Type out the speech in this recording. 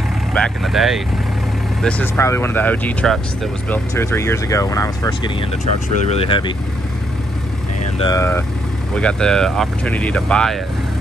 Back in the day, this is probably one of the OG trucks that was built 2 or 3 years ago when I was first getting into trucks really, really heavy. And we got the opportunity to buy it.